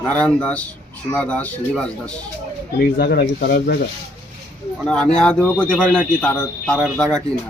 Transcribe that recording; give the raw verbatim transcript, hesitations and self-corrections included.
নারায়ণ দাস, সীমা দাস, নিবাস দাস। মানে এই জায়গাটা কি তারার জায়গা? মানে আমি আদৌ কইতে পারি না কি তারা তারার জায়গা কি না।